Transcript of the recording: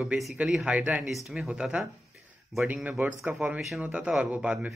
Basically hydra and east में होता था। बडिंग में बर्ड्स का फॉर्मेशन होता था और वो बाद में।